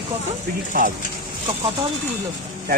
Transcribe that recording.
কত? তুই কি খাবি? কত হবে কি বুঝলাম না।